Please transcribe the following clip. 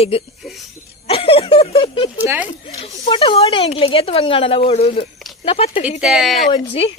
Photo ಓಡೆ ಎಂಕ್ಲೆಗೆ ಎತ್ತು ಬಂಗಾಣಲ ಓಡುವುದು. ನಾ ಪತ್ತು ಇತ್ತೆ ಒಂಜಿ.